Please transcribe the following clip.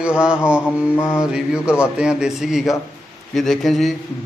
जो है हम रिव्यू करवाते हैं देसी घी का। ये देखें जी।